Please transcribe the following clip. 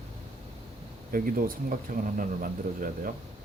여기도 삼각형을 하나를 만들어 줘야 돼요.